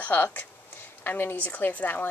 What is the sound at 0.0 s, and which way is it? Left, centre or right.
A woman's voice, left.